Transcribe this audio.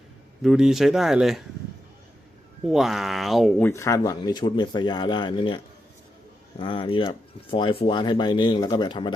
ดูดีใช้ได้เลย ว้าว อุ้ยคาดหวังในชุดเมสยาได้นะเนี่ย มีแบบ foil full art ให้ใบหนึงแล้วก็แบบธรรมดา